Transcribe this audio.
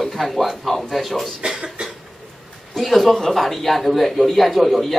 看完，好，我们再休息。第一个说合法立案，对不对？有立案就有立案。